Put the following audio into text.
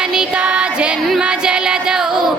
జన్మ జలదౌ.